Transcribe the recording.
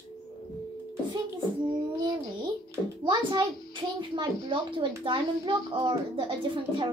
I think it's nearly. Once I change my block to a diamond block or a different